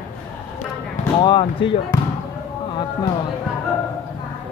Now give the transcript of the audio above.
Ôn, či yơh. Ăt nao.